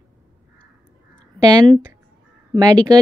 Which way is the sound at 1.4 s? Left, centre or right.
Centre.